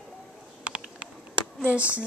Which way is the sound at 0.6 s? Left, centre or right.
Right.